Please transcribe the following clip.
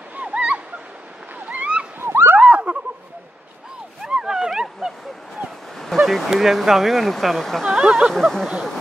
गिर जाते तो हमें का नुकसान होता।